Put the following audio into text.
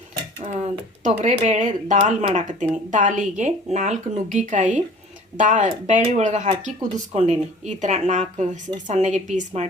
ತೊಗರಿಬೇಳೆ ದಾಲ್ ಮಾಡಾಕತ್ತೀನಿ. ದಾಲಿಗೆ 4 ನುಗ್ಗಿಕಾಯಿ ಬೇಳೆ ಒಳಗೆ ಹಾಕಿ ಕುದಿಸ್ಕೊಂಡೀನಿ. ಈ ಥರ 4 ಸಣ್ಣಗೆ ಪೀಸ್ ಮಾಡಿ.